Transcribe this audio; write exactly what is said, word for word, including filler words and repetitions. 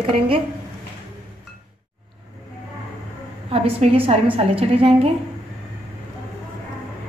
करेंगे। अब इसमें ये सारे मसाले चले जाएंगे।